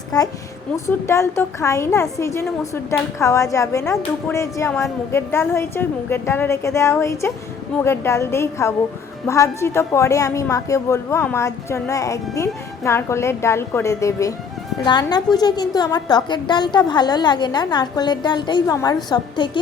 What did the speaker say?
খাই। মুসুর ডাল তো খাই না, সেই জন্য মুসুর ডাল খাওয়া যাবে না। দুপুরে যে আমার মুগের ডাল হয়েছে, ওই মুগের ডাল রেখে দেওয়া হয়েছে, মুগের ডাল দিয়েই খাবো ভাবছি। তো পরে আমি মাকে বলবো আমার জন্য একদিন নারকলের ডাল করে দেবে। রান্না পুজো কিন্তু আমার টকের ডালটা ভালো লাগে না, নারকলের ডালটাই আমার সবথেকে।